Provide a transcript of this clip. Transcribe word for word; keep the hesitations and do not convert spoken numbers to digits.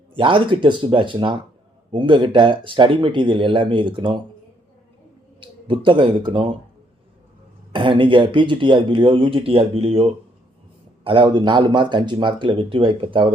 யாருக்கு டெஸ்ட் பேட்ச்னா, உங்ககிட்ட study material எல்லாமே இருக்கணும், புத்தகம் இருக்கணும். நீங்கள் பிஜிடிஆர்பிலையோ யூஜிடிஆர்பிலையோ, அதாவது நாலு மார்க் அஞ்சு மார்க்கில் வெற்றி வாய்ப்பை தவிர.